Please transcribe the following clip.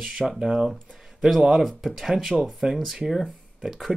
Shut down. There's a lot of potential things here that could